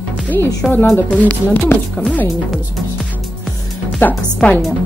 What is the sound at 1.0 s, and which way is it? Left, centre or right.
A woman's voice, left.